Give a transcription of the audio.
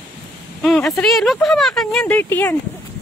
Asriel, huwag mo hawakan yan. Dirty yan.